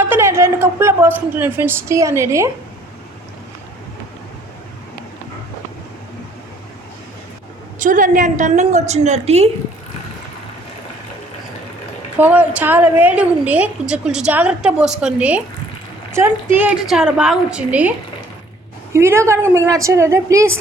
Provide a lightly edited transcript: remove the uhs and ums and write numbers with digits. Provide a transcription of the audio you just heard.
నేను 2 కప్పుల్లో పోసుకుంటున్నాను friends tea అనేది. చూడండి ఎంత అందంగా వచ్చిందో టీ. పొగ చాలా వేడిగా ఉంది, కొంచెం కొంచెం జాగ్రత్తగా పోసుకోండి. చూడండి టీ అయితే చాలా బాగా వచ్చింది. ఈ వీడియో కనుక మీకు నచ్చినట్లయితే ప్లీజ్.